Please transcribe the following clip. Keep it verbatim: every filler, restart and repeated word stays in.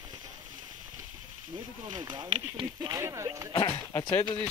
Mettitelo nel giallo, mettitelo in spalla. Accetta di.